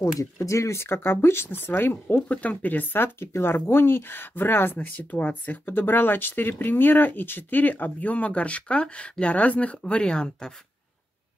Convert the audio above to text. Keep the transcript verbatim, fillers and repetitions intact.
Поделюсь, как обычно, своим опытом пересадки пеларгоний в разных ситуациях. Подобрала четыре примера и четыре объема горшка для разных вариантов.